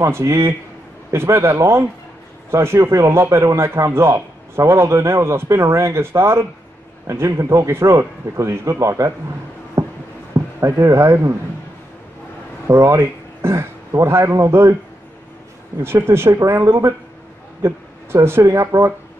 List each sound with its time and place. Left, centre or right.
0.0 s a man's voice: right
9.8 s a sound: right
10.6 s a man's voice: right
12.6 s a man's voice: right
15.8 s a man's voice: right